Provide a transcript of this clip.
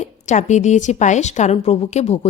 চাপিয়ে দিয়েছি পায়েস, কারণ প্রভুকে ভোগ।